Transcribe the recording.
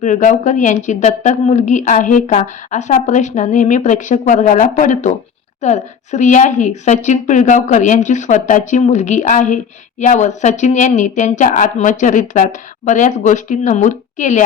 पिळगावकर यांची दत्तक मुलगी आहे का, असा प्रश्न नेहमी प्रेक्षक वर्गाला पडतो. तर श्रिया ही सचिन पिळगावकर यांची स्वतःची मुलगी आहे. यावर सचिन यांनी त्यांच्या आत्मचरित्रात बऱ्याच गोष्टी नमूद केल्या.